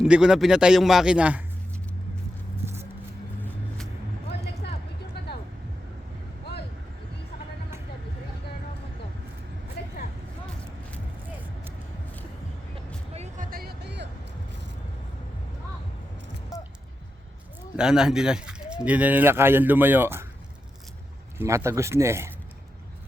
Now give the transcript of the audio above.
Hindi ko na pinatay yung makina. Hoy, Alexa, picture ka daw. Hoy, nag-iisa ka na naman dyan. May sarili ka na naman mundo. Alexa, come on. Tayo ka, tayo, tayo. Wala na, hindi na nila kayang lumayo. Matagos na eh.